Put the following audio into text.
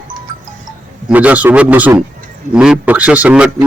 माझ्यासोबत नसून मी पक्ष संघटना.